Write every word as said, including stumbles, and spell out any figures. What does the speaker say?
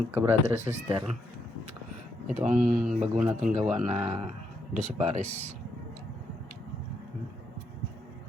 Ka-brother sister, ito ang bago natong gawa na Doce Pares.